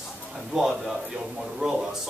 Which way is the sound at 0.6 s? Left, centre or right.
Centre.